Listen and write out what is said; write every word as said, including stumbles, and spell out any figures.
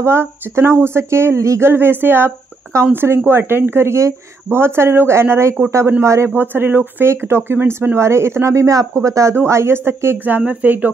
जितना हो सके लीगल वे से आप काउंसलिंग को अटेंड करिए। बहुत सारे लोग N R I Kota बनवा रहे हैं, बहुत सारे लोग फेक डॉक्यूमेंट्स बनवा रहे हैं। इतना भी मैं आपको बता दूं, आई ए एस तक के एग्जाम में फेक।